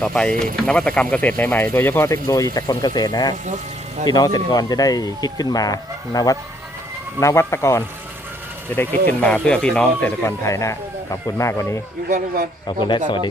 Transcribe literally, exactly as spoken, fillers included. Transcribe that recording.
ต่อไปนวัตกรรมเกษตรใหม่ๆ โดยเฉพาะเทคโนโลยีจากคนเกษตรนะฮะ พี่น้องเกษตรกรจะได้คิดขึ้นมานวัต นวัตกร จะได้คิดขึ้นมาเพื่อพี่น้องเกษตรกรไทยนะ ขอบคุณมากวันนี้ ขอบคุณและสวัสดี